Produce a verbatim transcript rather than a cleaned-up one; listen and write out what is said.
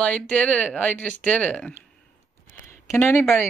I did it. I just did it. Can anybody